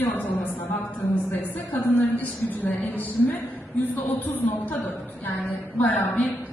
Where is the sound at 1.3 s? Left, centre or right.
Left.